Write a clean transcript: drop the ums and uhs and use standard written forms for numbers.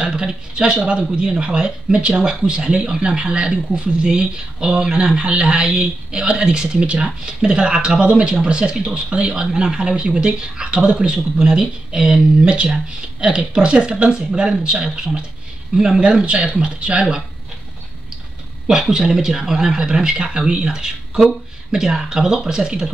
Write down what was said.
Ka dhig. Su-aasha labaad aan ku weydiinayna waxa waaye, ma jiraan wax kuu sahlay oo macnaha maxaa lahay adiga kuu fududeeyey oo macnaha maxaa lahayey oo aad adeegsatay, ma jiraan? Midda kale, caqabado ma jiraan processka inta uu socday oo aad macnaha maxaa lahay wixii waday caqabado kula soo gudboonaaday ma jiraan? Okay, processka dhanse magaalada Muqdisho ayaad kusoo martay, magaalada Muqdisho ayaad ku martay. Su-aal waaye, wax kuu sahlay ma jiraan oo macnaha maxaa lahay barnaamij kaa caawiyey inaad hesho? Kow, ma jiraan caqabado processka intaad?